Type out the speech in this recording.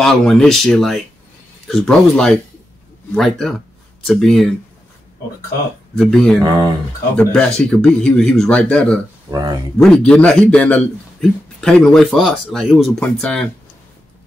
Following this shit, like, cause bro was like right there to being Oh, the cup. To being the best he could be. He was right there to really getting up. He paving the way for us. Like, it was a point in time.